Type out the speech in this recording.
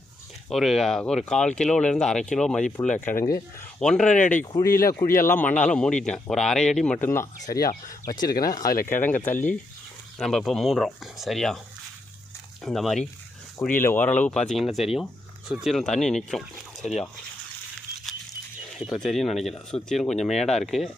ஒரு 1/4 கிலோவிலேருந்து அரை கிலோ மதிப்புள்ள கிழங்கு. 1.5 அடி குழியில் குழியெல்லாம் மண்ணால் மூடிட்டேன். ஒரு அரை அடி மட்டும்தான் சரியா வச்சுருக்கிறேன். அதில் கிழங்கை தள்ளி நம்ம இப்போ மூடுறோம். சரியா? இந்த மாதிரி குழியில் ஓரளவு பார்த்திங்கன்னா தெரியும், சுற்றிலும் தண்ணி நிற்கும். சரியா? இப்போ தெரியும் நினைக்கிறேன். சுற்றிலும் கொஞ்சம் மேடாக இருக்குது.